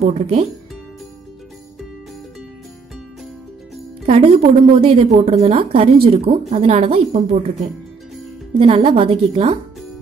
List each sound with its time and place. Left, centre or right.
0.0 s a woman's voice: centre
4.0 s a woman's voice: centre
8.5 s a woman's voice: centre